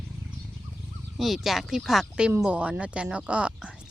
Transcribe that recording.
นี่จากที่ผักเต็มบ่อเนาะจ้ะเนาะก็